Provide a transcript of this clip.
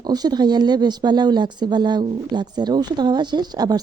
ওষুধ খাইয়ালে বেশ ভালাও লাগছে, ভালাও লাগছে। আর ওষুধ খাওয়া শেষ আবার।